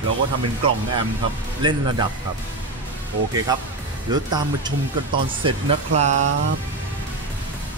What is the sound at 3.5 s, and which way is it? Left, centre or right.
Speech, centre.